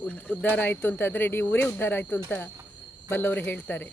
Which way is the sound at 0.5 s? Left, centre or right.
Left.